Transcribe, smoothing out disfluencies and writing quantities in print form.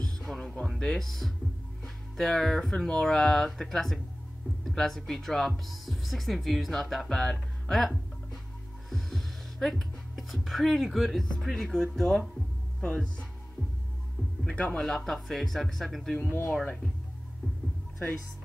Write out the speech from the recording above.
Just gonna go on this. Their Filmora, the classic beat drops, 16 views, not that bad. Like, it's pretty good. It's pretty good though, because I got my laptop fixed. I guess I can do more like face.